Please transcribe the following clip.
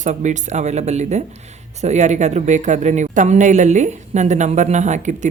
Of beads available ಇದೆ. So ಯಾರಿಗಾದರೂ ಬೇಕಾದರೆ ನೀವು ತಮ್ನೈಲಲ್ಲಿ ನಂದು ನಂಬರ್ನ ಹಾಕಿರ್ತೀನಿ.